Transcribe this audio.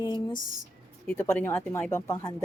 Dito pa rin yung ating mga ibang panghanda.